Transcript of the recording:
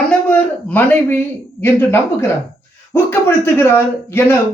கணவர் மனைவி என்று நம்புகிறார், ஊக்கப்படுத்துகிறார் என.